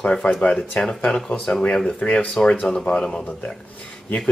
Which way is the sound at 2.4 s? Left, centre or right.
Centre.